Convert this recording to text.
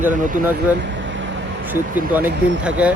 যারা নতুন আসবেন, শীত কিন্তু অনেক দিন থাকে।